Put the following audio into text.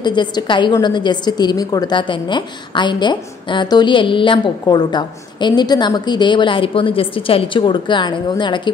Just കൈ കൊണ്ടൊന്ന് just തിരുമ്മി കൊടുത്താൽ തന്നെ അതിന്റെ തൊലിയെല്ലാം പൊക്കോളൂ കേട്ടോ. എന്നിട്ട് നമുക്ക് ഇതേപോലെ അരിപ്പൊന്ന് ജസ്റ്റ് ചലിച്ചു കൊടുക്കുകയാണെങ്കിൽ, ഒന്ന് ഇളക്കി.